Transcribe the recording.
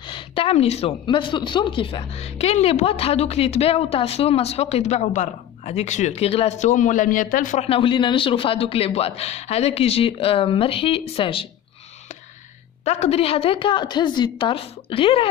تعملي ثوم، ما الثوم كيفاه؟ كاين les boîtes هادوك اللي يتباعوا تاع الثوم مسحوق يتباعوا برا، هذيك sûr كي غلا الثوم ولا 100,000 رحنا ولينا نشرو في هادوك les boîtes. هذاك يجي مرحي sachet. تقدري هذاك تهزي الطرف غير.